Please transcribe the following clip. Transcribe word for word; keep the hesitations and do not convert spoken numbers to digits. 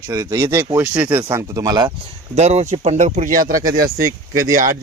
लक्षात येतं. इथे एक वैशिष्ट्य सांगतो तुम्हाला. दरवर्षी पंढरपूरची यात्रा कधी असते, कधी आठ.